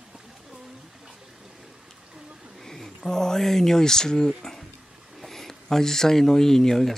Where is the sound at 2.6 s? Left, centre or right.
Centre.